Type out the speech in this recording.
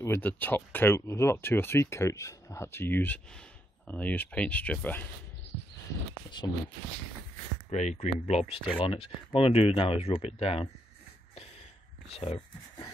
With the top coat, there was about 2 or 3 coats I had to use, and I used paint stripper. Some grey green blob still on it. What I'm going to do now is rub it down. So.